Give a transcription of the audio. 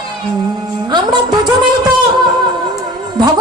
আমরা দুজনেই তো।